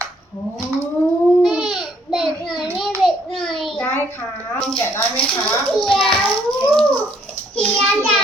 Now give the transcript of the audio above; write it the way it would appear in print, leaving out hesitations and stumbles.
โอ้ แม่เบิกหน่อยแม่เบิกหน่อย ได้ค่ะแกะได้ไหมคะ เขียว เขียว.